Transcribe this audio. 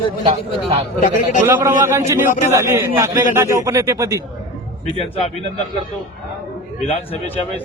गुलाबराव वाघांची नियुक्ती झाली आहे ठाकरे गटाच्या उपनेतेपदी. मी त्यांचं अभिनंदन करतो. विधानसभेच्या वेळेस.